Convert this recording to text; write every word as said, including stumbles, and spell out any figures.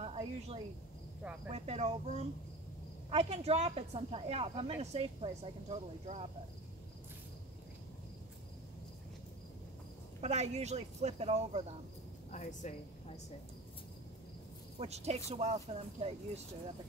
I usually Drop it. whip it over them. I can drop it sometimes. Yeah, if I'm in a safe place, I can totally drop it. But I usually flip it over them. I see, I see. Which takes a while for them to get used to. That.